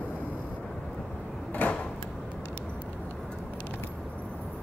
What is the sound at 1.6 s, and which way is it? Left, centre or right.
Drawer open or close, left.